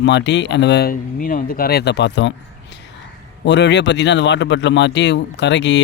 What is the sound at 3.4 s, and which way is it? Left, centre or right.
Speech, left.